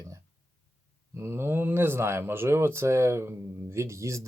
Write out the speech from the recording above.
Ну, не знаю, можливо, це від'їзд.